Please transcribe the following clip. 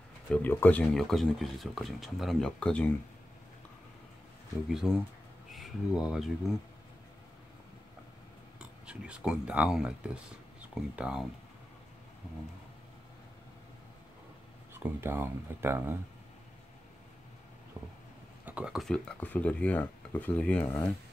여기까지 느낄 수 있어요. 여기까지 찬바람 여기까지 여기서 쑥 와가지고 so it's going down like this. It's going down. It's going down like that, right? So I could feel it here. I could feel it here, right?